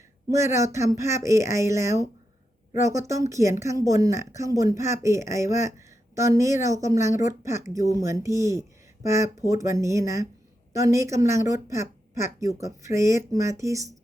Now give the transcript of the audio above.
เมื่อเราทำภาพ AI แล้ว เราก็ต้องเขียนข้างบนน่ะ ข้างบนภาพ AI ว่า ตอนนี้เรากำลังรดผักอยู่เหมือนที่ป้าโพสต์วันนี้นะ ตอนนี้กำลังรดผักอยู่กับเฟรดมาที่